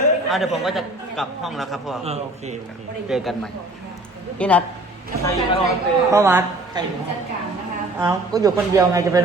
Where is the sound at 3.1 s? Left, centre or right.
Centre.